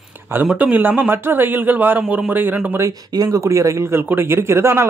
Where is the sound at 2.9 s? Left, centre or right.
Right.